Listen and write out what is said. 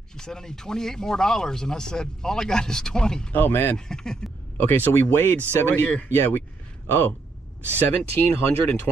She said, I need 28 more dollars. And I said, all I got is 20. Oh, man. Okay, so we weighed 70. Oh, right here. Yeah, we, oh, 1,720.